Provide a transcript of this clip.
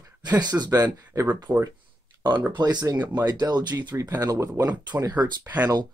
This has been a report on replacing my Dell G3 panel with a 120 Hz panel.